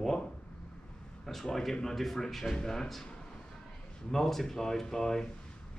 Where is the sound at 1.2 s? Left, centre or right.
Centre.